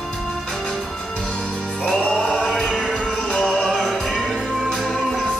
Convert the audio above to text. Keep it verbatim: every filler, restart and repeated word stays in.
For you are beautiful.